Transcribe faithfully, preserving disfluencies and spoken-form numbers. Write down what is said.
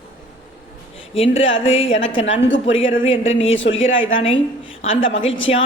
இன்று அது எனக்கு நன்கு புரிகிறது என்று நீ சொல்கிறாய் தானே? அந்த மகிழ்ச்சியான.